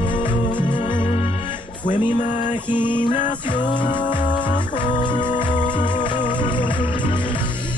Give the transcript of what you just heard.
Fue mi imaginación.